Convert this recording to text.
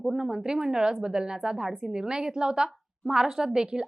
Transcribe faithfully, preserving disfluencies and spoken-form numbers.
पूर्ण मंत्रिमंडळच बदलण्याचा धाडसी निर्णय घेतला होता. महाराष्ट्रात देखील.